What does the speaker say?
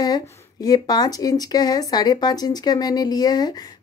है। ये 5 इंच का है, 5.5 इंच का मैंने लिया है।